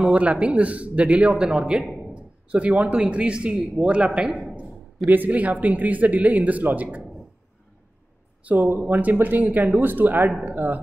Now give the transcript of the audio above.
Non-overlapping, this is the delay of the NOR gate. So if you want to increase the overlap time, you basically have to increase the delay in this logic. So one simple thing you can do is to add